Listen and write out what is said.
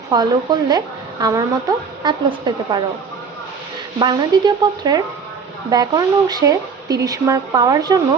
Follow করলে আমার মতো A+ পেতে পারো। বাংলা দ্বিতীয় পত্রের ব্যাকরণ অংশে 30 মার্ক পাওয়ার জন্য।